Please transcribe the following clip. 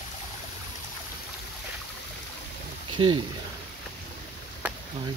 Okay, I